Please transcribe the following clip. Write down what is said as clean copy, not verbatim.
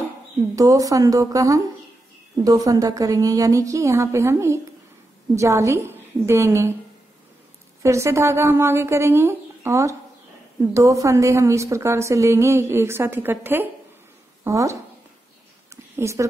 दो फंदों का हम दो फंदा करेंगे, यानी कि यहाँ पे हम एक जाली देंगे। फिर से धागा हम आगे करेंगे और दो फंदे हम इस प्रकार से लेंगे एक साथ इकट्ठे और इस प्रकार।